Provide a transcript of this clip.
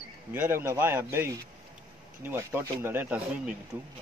Nywele unavaa ya bei, lakini watoto unaleta swimming tu.